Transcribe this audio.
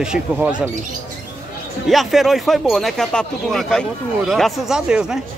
Chico Rosa ali. E a feira hoje foi boa, né? Que já tá tudo limpo aí. Tudo, graças a Deus, né?